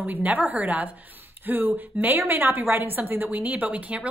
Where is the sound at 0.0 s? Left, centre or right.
Right.